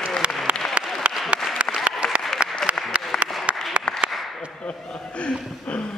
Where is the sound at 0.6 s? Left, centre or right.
Centre.